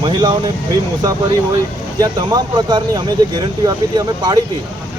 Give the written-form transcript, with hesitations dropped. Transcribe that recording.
મહિલાઓને ફ્રી મુસાફરી હોય, ત્યાં તમામ પ્રકારની અમે જે ગેરંટીઓ આપી હતી, અમે પાડી હતી.